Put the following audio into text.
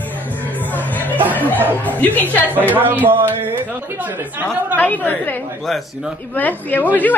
You can trust me. How you doing today? Blessed, you know? You blessed? Yeah. Where was you